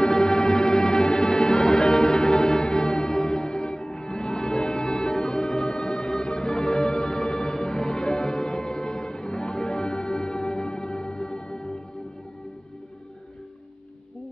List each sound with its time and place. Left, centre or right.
0.1 s music: centre